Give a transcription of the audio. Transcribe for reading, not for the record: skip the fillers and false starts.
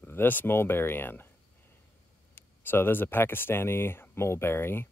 This mulberry in. So there's a Pakistani mulberry.